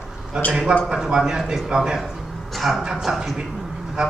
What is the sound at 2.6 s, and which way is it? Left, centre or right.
Speech, centre.